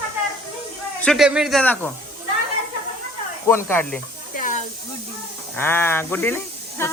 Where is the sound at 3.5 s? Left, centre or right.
Centre.